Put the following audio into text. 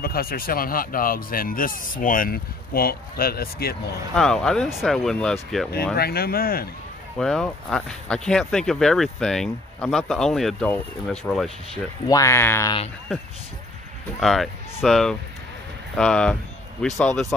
Because they're selling hot dogs and this one won't let us get one. Oh, I didn't say I wouldn't let us get one. Didn't bring no money. Well, I can't think of everything. I'm not the only adult in this relationship. Wow. All right, so we saw this.